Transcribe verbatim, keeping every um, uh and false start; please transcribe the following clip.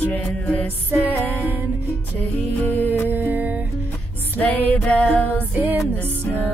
Listen to hear sleigh bells in the snow.